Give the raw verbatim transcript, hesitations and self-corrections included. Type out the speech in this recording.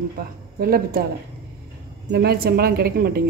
வெள்ளை பித்தாளை இந்த மாதிரி செம்பெல்லாம் கிடைக்க மாட்டேங்குது.